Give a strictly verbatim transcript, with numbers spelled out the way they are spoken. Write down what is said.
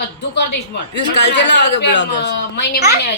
બધું કરી દઈશ પણ. પિયુષ, કાલ કેટલા વાગે બ્લોગ હશે? મહિને મહિને.